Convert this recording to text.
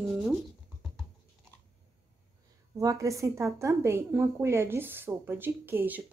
Vou acrescentar também uma colher de sopa de queijo.